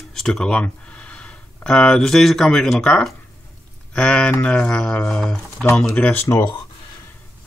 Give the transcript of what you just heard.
Stukken lang. Dus deze kan weer in elkaar. En dan rest nog.